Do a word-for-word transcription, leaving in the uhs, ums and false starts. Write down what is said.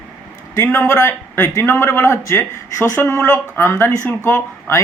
তিন নম্বর আই- এই তিন নম্বরে বলা হচ্ছে শোষণমূলক আমদানি শুল্ক আইন।